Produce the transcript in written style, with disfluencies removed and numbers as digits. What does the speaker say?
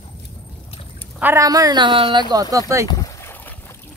আর আমার না লাগে অত তাই।